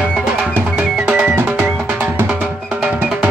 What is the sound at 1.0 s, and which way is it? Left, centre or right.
Music, right.